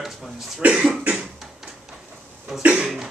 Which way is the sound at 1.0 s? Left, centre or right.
Right.